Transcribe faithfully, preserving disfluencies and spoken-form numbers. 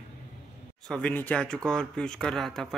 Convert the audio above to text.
सो अभी नीचे आ चुका और पीयूष कर रहा था।